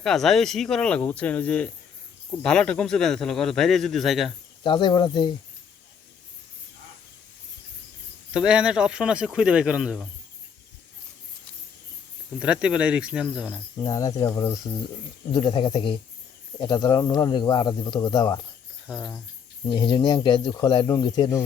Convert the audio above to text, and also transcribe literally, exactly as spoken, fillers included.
যাই সি করার লাগবে বুঝছেন, ওই যে খুব ভালো একটা কমছে বেঁধে থাকলো আর বাইরে যদি জায়গা চাচাই বাড়াতে। তবে এখানে একটা অপশন আছে, খুঁজে বাই করানো যাবো, কিন্তু রাত্রিবেলায় রিস্ক নেওয়া যাবে না। না, রাত্রে আবার দুটা থাকে থাকে এটা তারা নুরান রেখে আটা দিব তোকে দেওয়ার। হ্যাঁ, সেই জন্য একটা খোলায় ডুঙ্গি থেকে।